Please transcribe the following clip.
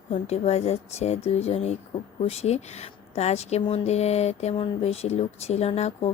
ঘন্টি বাজাচ্ছে, দুইজনেই খুব খুশি। তো আজকে মন্দিরে তেমন বেশি লোক ছিল না, খুব।